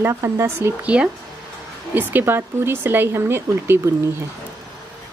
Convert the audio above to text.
पहला फंदा स्लिप किया, इसके बाद पूरी सिलाई हमने उल्टी बुननी है।